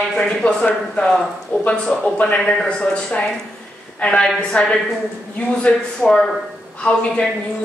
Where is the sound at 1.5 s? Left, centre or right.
Left.